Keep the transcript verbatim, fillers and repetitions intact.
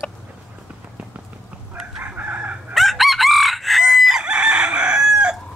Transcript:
(no speech)